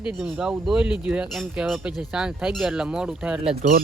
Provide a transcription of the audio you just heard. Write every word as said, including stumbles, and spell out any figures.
દીધું, ગાવું દોઈ લીધું છે, કેમ કે હવે પછી સાંજ થઈ ગઈ એટલે મોડું થાય એટલે ઢોર.